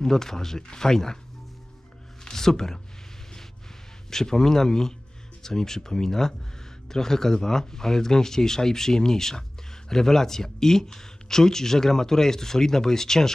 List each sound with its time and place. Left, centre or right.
0.0 s speech: centre
2.2 s speech: centre
4.1 s speech: centre